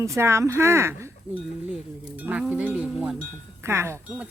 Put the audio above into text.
135 นี่เลขนี่มักจะได้เลขงวด ค่ะ ออกมัน